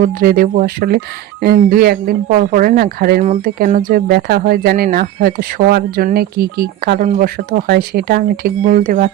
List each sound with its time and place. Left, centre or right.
0.0 s speech: right